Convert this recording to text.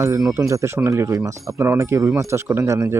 নতুন জাতের সোনালী রুই মাছ। আপনারা অনেকে রুই মাছ চাষ করেন, জানেন যে।